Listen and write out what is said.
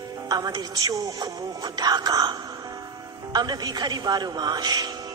আমাদের চোখ মুখ ঢাকা, আমরা ভিখারি 12 মাস।